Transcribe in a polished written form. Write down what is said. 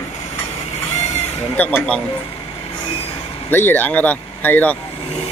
Mình cắt mặt bằng lấy dây đạn ra ta, hay đâu.